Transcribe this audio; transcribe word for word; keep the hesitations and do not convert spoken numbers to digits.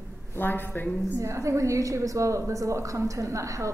life things. Yeah, I think with YouTube as well, there's a lot of content that helps.